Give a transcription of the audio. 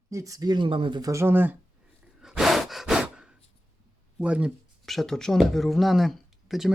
Nic, wirnik mamy wyważony. Ładnie przetoczony, wyrównany. Będziemy